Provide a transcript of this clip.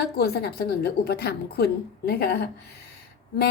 อกูลสนับสนุนหรืออุปถัมภ์คุณนะคะ